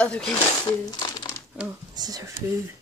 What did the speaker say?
Other case too. Oh, this is her food.